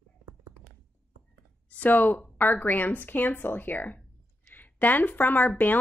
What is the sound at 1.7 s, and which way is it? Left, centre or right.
Speech, left.